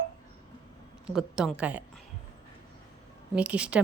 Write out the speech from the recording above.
గుత్తొంకాయ. మీకు ఇష్టం.